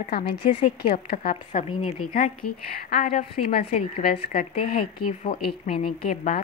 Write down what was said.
में जैसे कि अब तक आप सभी ने देखा कि आरव सीमा से रिक्वेस्ट करते हैं कि वो एक महीने के बाद।